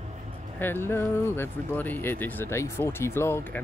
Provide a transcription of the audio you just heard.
Hello everybody, it is a day 40 vlog and